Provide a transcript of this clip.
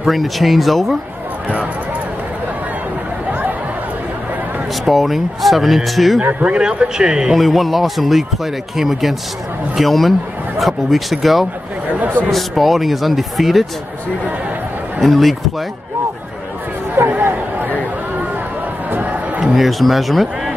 Bring the chains over. Spalding 7-2. They're bringing out the chain. Only one loss in league play that came against Gilman a couple of weeks ago. Spalding is undefeated in league play. And here's the measurement.